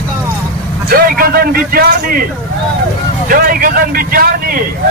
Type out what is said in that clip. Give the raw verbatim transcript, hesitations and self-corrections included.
जय गोजोन बिटिआरनि, जय गोजोन बिटिआरनि।